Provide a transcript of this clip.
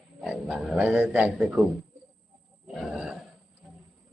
বাংলা ভাষাতে একটা খুব।